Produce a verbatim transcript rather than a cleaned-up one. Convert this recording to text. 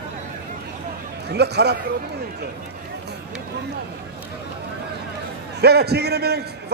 Shunda qarab turadi menimcha. Bera chegini bering.